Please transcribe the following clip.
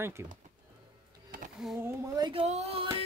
Thank you. Oh my god!